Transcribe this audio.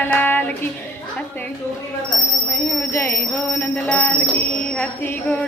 લાલ કી, જય હો નંદલાલ કી, હાથી ઘોડા.